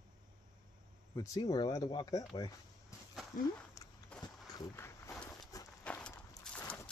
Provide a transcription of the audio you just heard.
Would seem we're allowed to walk that way. Mm-hmm. Cool.